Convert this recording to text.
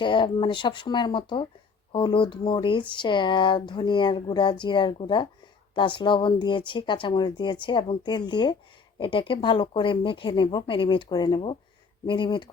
মানে সব সময়ের মতো হলুদ, মরিচ, ধনিয়ার গুঁড়া, জিরার গুঁড়া প্লাস লবণ দিয়েছি, কাঁচামরিচ দিয়েছি এবং তেল দিয়ে এটাকে ভালো করে মেখে নেব, মেরিনেট করে নেব। মেরিনেট।